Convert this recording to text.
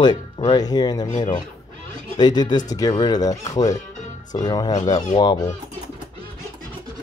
Click right here in the middle. They did this to get rid of that click so we don't have that wobble.